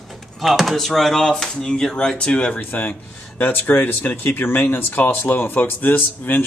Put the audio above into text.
Pop this right off and you can get right to everything. That's great. It's going to keep your maintenance costs low. And folks, this